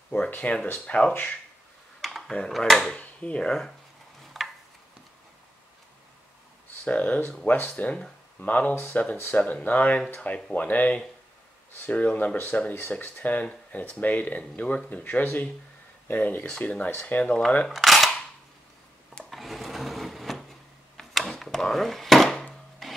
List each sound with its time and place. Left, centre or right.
0.3 s speech: left
2.0 s computer keyboard: centre
2.9 s speech: centre
4.2 s a sound: centre
6.8 s speech: centre
8.7 s speech: left
17.6 s cutlery: centre
19.3 s sewing machine: centre
22.5 s chopping: centre